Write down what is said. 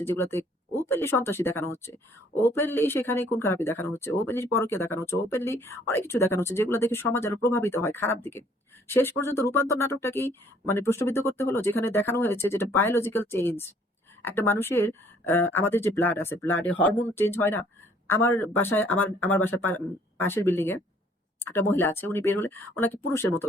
যেগুলাতে ওপেনলি সন্ত্রাসী দেখানো হচ্ছে, ওপেনলি সেখানে খুন খারাপি দেখানো হচ্ছে, ওপেনলি পরকীয়া দেখানো হচ্ছে, ওপেনলি অনেক কিছু দেখানো হচ্ছে, যেগুলো দেখে সমাজ আরো প্রভাবিত হয় খারাপ দিকে। শেষ পর্যন্ত রূপান্তর নাটকটাকেই মানে প্রশ্নবিদ্ধ করতে হলো, যেখানে দেখানো হয়েছে যেটা বায়োলজিক্যাল চেঞ্জ। একটা মানুষের আমাদের যে ব্লাড আছে, ব্লাডে হরমোন চেঞ্জ হয় না? আমার বাসায় আমার বাসার পাশের বিল্ডিং এ একটা মহিলা আছে, উনি বের হলে ওনাকে পুরুষের মতো।